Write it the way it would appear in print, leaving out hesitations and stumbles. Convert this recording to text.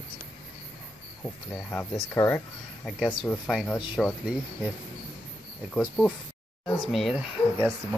Hopefully I have this correct. I guess we'll find out shortly if it goes poof. It's made. I guess the